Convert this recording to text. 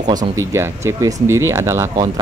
03. CP sendiri adalah